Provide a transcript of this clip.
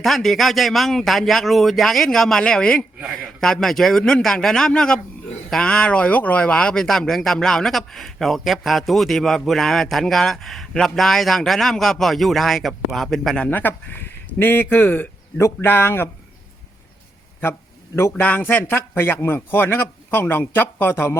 ท่านที่เข้าใจมั้งท่านอยากรู้อยากเห็นก็มาแล้วเอง ครับมาช่วยอุดหนุนทางสนามนะครับก็500 600วาก็เป็นตามเรื่องตามราวนะครับ เราเก็บค่าตู้ที่มาบุญนาท่านก็รับได้ทางสนามก็พออยู่ได้กับว่าเป็นปนันนะครับ นี่คือดุกดางครับ ครับดุกดางเส้นทักพยักเมืองคอนนะครับของน้องจ๊อบกทม.